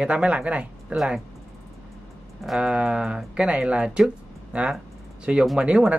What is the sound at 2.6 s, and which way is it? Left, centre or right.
Speech, centre.